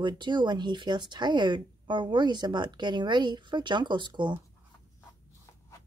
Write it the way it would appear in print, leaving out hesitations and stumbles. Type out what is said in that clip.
Would do when he feels tired or worries about getting ready for jungle school.